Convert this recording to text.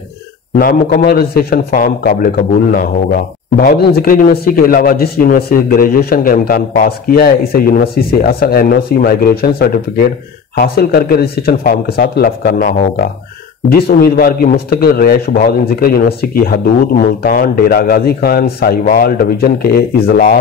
नामुकम्मल registration form काबिल कबूल ना होगा। बहाउद्दीन ज़करिया यूनिवर्सिटी के अलावा जिस यूनिवर्सिटी से ग्रेजुएशन का इम्तिहान पास किया है, इसे यूनिवर्सिटी से असल NOC migration certificate हासिल करके रजिस्ट्रेशन फॉर्म के साथ लफ करना होगा। जिस उम्मीदवार की मुस्तकिल रिहाइश बहाउद्दीन ज़करिया यूनिवर्सिटी की हदूद मुल्तान, डेरा गाजी खान, साहिवाल डिवीजन के अजला।